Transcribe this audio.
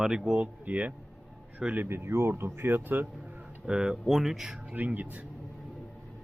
Marigold diye şöyle bir yoğurdun fiyatı 13 ringgit.